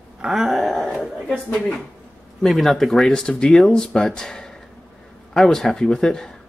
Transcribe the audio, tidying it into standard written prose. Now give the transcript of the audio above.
I guess maybe not the greatest of deals, but I was happy with it.